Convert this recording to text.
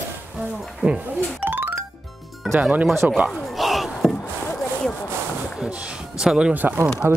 うん。じゃあ乗りましょうか。よし。さあ乗りました。うん、外。